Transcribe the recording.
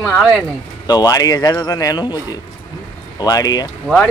આવે નહીં. તો વાડીએ જતો હતો ને, એનું શું થયું વાડીએ? વાડી.